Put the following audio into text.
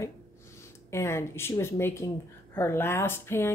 And she was making her last pancake.